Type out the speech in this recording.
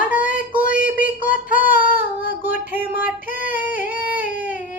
পাড়ায় কইবি কথা গোঠে মাঠে।